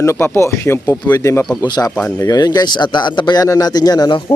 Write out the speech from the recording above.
Ano pa po yung po pwede mapag-usapan. Yun guys, at antabayanan natin yan ano.